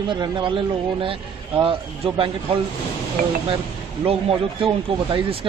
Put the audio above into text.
में रहने वाले लोगों ने जो बैंकेट हॉल में लोग मौजूद थे उनको बताई, जिसके।